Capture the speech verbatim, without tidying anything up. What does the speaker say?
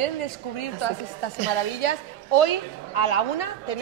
Quieren descubrir todas estas maravillas, hoy a la una tenemos.